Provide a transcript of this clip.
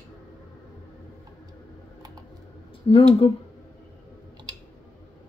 No, go.